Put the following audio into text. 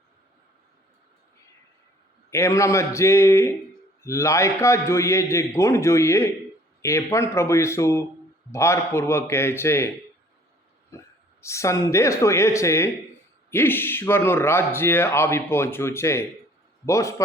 એમનામાં જે લાયકાત જોઈએ, જે ગુણ જોઈએ, એ પણ પ્રભુ ઈસુ ભારપૂર્વક કહે છે. સંદેશ તો એ છે, ઈશ્વરનું રાજ્ય આવી પહોંચ્યું છે. બહુ.